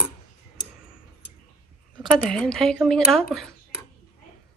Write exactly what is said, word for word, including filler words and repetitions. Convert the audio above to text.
Có thể em thấy có miếng ớt.